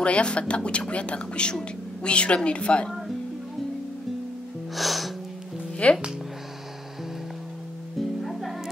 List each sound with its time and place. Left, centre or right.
0.0 s speech: left
4.7 s music: centre
5.8 s speech: left
8.0 s music: centre